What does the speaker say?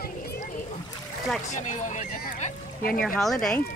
Flex, you're on your holiday.